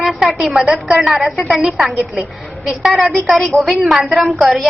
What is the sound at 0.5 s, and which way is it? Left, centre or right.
Speech, centre.